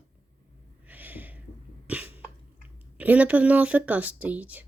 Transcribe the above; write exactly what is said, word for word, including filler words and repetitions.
Він, напевно, А Ф К стоїть.